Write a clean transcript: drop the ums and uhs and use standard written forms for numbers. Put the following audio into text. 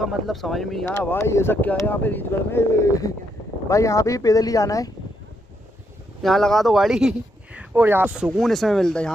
मतलब समझ में नहीं आया भाई ये सब क्या है यहाँ पे रीछगढ़ में। भाई यहाँ पे भी पैदल ही जाना है, यहाँ लगा दो गाड़ी और यहाँ सुकून इसमें मिलता है।